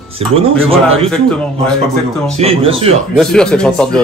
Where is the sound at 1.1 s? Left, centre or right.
Centre.